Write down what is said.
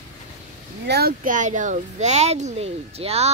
Look at those deadly jaws.